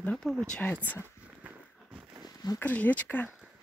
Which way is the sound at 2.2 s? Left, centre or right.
Left.